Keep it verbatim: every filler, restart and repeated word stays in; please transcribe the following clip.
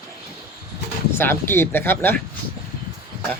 สามกีบนะครับนะ นะ